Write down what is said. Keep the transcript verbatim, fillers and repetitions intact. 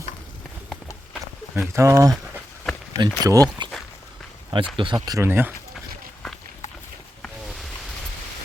여기서 왼쪽 아직도 사 킬로미터네요.